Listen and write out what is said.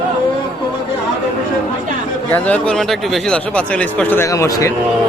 গ্যাঞ্জামের পরিমাণটা একটু বেশি দর্শক, বাচ্চাগুলো স্পষ্ট দেখা মুশকিল।